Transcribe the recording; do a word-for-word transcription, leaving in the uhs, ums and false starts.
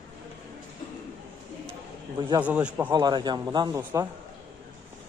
Bu yozilish baholar ekan budan, do'stlar.